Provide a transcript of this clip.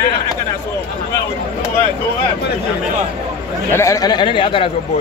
Ɛno ne agara so bɔ.